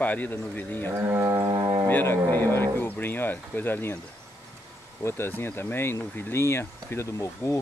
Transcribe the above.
Parida novilhinha. Primeira cria, olha que ubrinho, olha, coisa linda. Outrazinha também, novilhinha, filha do Mogu.